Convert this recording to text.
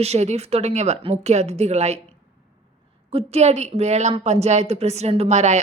ഷെരീഫ് തുടങ്ങിയവർ മുഖ്യാതിഥികളായി. കുറ്റ്യാടി, വേളം പഞ്ചായത്ത് പ്രസിഡന്റുമാരായ.